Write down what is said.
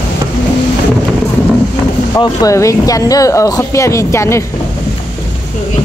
Ô, phở Viêng Chăn nữa, khóc bia Viêng Chăn nữa.